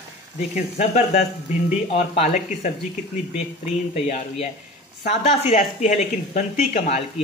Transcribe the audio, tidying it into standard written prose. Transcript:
देखें ज़बरदस्त भिंडी और पालक की सब्ज़ी कितनी बेहतरीन तैयार हुई है। सादा सी रेसिपी है लेकिन बनती कमाल की।